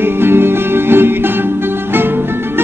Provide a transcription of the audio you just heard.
(no speech)